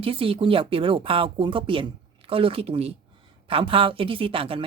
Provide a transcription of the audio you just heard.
NTSC คุณอยากเปลี่ยนเป็นระบบ PAL คุณก็เปลี่ยนก็เลือกที่ตรงนี้ ถาม PAL NTSC ต่างกันไหม